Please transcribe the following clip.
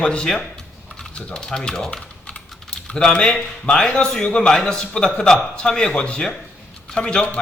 거짓이에요? 그죠? 참이죠. 그 다음에 마이너스 6은 마이너스 10보다 크다. 참이에요, 거짓이에요? 참이죠.